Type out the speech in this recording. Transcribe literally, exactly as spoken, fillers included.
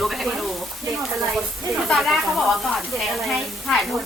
รูปไปให้กูดู คือตอนแรกเขาบอกว่าก่อนเซ็นให้ถ่ายรูป